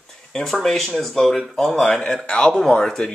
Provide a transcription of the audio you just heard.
Information is loaded online and album art that